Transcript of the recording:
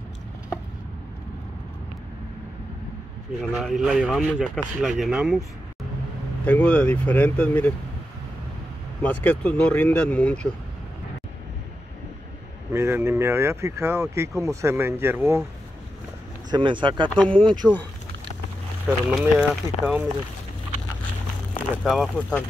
Miren, ahí la llevamos, ya casi la llenamos. Tengo de diferentes, miren. Más que estos no rinden mucho. Miren, ni me había fijado aquí cómo se me enyerbó. Se me enzacató mucho, pero no me había fijado, miren. Y acá abajo están.